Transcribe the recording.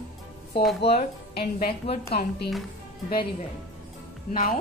forward and backward counting very well. Now.